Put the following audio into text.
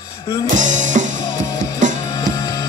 Me encontrar.